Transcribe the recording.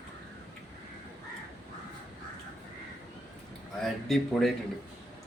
അടിപൊളിയായിട്ടുണ്ട്.